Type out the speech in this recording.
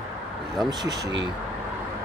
ביום שישי.